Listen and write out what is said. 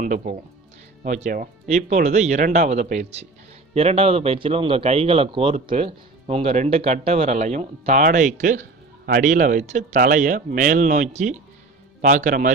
கொண்டு போவோம். ஓகேவா? இப்பொழுது இரண்டாவது பயிற்சி. இரண்டாவது பயிற்சியில் உங்கள் கைகளை கோர்த்து உங்கள் ரெண்டு கட்டை விரலையும் தாடைக்கு அடியில் வச்சு தலையை மேல் நோக்கி பார்க்குற மாதிரி.